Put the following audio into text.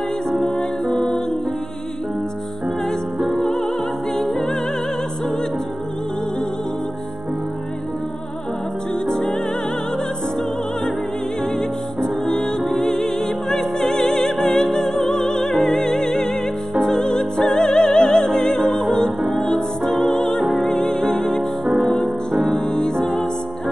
My longings as nothing else would do. I love to tell the story, 'twill be my theme in glory, to tell the old, old story of Jesus.